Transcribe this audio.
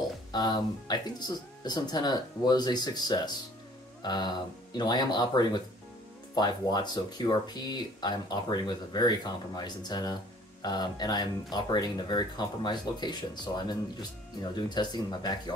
I think this antenna was a success. You know, I am operating with 5 watts, so QRP, I'm operating with a very compromised antenna, and I'm operating in a very compromised location. So I'm in just, you know, doing testing in my backyard.